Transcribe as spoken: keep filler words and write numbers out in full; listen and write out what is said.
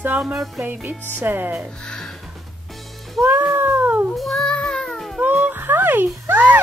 Summer Play Beach Set. Wow! Wow! Oh, hi! Hi!